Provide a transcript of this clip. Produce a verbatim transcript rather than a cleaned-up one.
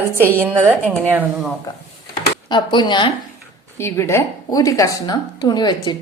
അത് ചെയ്യുന്നത് എങ്ങനെയാണെന്ന് നോക്കാം. അപ്പോൾ ഞാൻ ഇവിടെ ഒരു കഷ്ണം തുണി വെച്ചിട്ട്.